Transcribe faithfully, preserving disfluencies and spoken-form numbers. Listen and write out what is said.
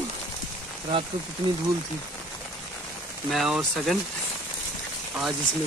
रात को कितनी धूल थी। मैं और सगन आज इसमें।